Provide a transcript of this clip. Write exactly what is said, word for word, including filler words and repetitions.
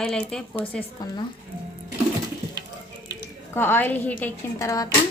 Oil అయితే పోసేసుకుందాం. Oil heat ఎక్కిన తర్వాత.